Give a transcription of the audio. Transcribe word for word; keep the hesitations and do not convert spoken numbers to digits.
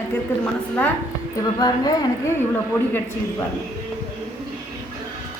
எனக்கு இருக்குது மனசில். இப்போ பாருங்கள், எனக்கு இவ்வளோ பொடி கிடச்சிது பாருங்கள்.